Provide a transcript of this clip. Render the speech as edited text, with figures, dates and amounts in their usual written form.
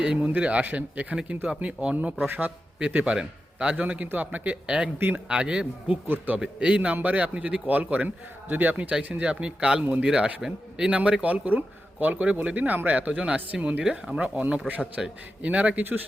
এই মন্দিরে আসেন, এখানে কিন্তু আপনি অন্নপ্রসাদ পেতে পারেন। তার জন্য কিন্তু আপনাকে একদিন আগে বুক করতে হবে। এই নাম্বারে আপনি যদি কল করেন, যদি আপনি চাইছেন যে আপনি কাল মন্দিরে আসবেন, এই নাম্বারে কল করুন, কল করে বলে দিন আমরা এতজন আসছি মন্দিরে, আমরা অন্নপ্রসাদ চাই। এনারা কিছু